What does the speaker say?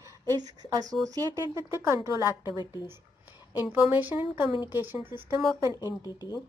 is associated with the control activities. Information and communication system of an entity.